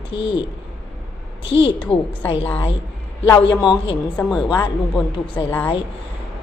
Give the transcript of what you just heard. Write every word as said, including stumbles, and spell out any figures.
ที่ ที่ถูกใส่ร้าย เรายังมองเห็นเสมอว่าลุงพลถูกใส่ร้าย